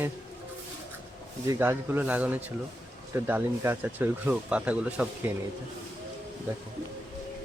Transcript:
যে গাছগুলো লাগানো ছিল, একটা ডালিম গাছ আছে, ওইগুলো পাতাগুলো সব খেয়ে নিয়েছে দেখো।